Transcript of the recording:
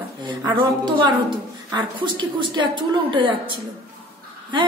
আর রক্ত বার হতো, আর খুশকি খুশকি, আর চুলও উঠে যাচ্ছিল। হ্যাঁ।